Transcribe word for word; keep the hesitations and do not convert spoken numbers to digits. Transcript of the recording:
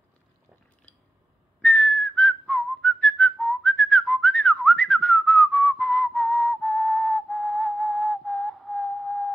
(no speech)